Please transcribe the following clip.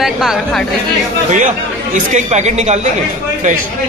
बाहर फाड़ रही। भैया इसका एक पैकेट निकाल देंगे फ्रेश।